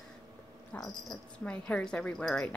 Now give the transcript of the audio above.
That's my hair's everywhere right now.